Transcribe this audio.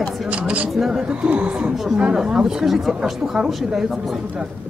Все равно, может быть, иногда это трудно слушать. А вот скажите, а что хорошее дается без труда?